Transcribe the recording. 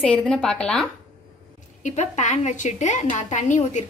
செய்யறதுன்னு பார்க்கலாம். இப்போ பேன் வச்சுட்டு நான் தண்ணி ஊற்றிருக்கேன்.